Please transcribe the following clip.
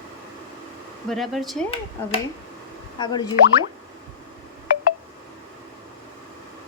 બરાબર છે? હવે આગળ જોઈએ.